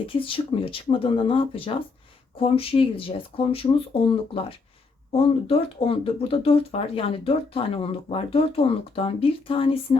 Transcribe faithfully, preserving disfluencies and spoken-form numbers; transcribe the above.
sekiz çıkmıyor. Çıkmadığında ne yapacağız? Komşuya gideceğiz. Komşumuz onluklar. on, dört, on, burada dört var. Yani dört tane onluk var. dört onluktan bir tanesini